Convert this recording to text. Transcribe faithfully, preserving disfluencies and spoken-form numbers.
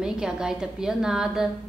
Que é a gaita pianada.